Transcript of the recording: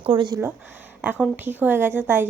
করেছিল, এখন ঠিক হয়ে গেছে, তাই।